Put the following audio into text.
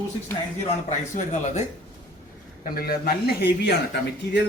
2690 ആണ് പ്രൈസ് വരുന്നുള്ളത്. കണ്ടില്ലേ, നല്ല ഹെവിയാണ് കേട്ടോ മെറ്റീരിയൽ.